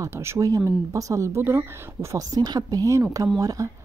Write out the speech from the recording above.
شوية من بصل البودره وفصين حبهان وكم ورقة.